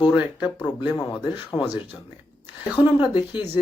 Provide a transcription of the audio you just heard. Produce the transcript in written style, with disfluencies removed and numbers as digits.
বড় একটা প্রবলেম আমাদের সমাজের জন্য। এখন আমরা দেখি যে